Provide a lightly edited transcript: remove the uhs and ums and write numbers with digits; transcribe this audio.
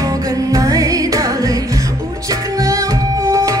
Mogę najdalej, ucieknę od.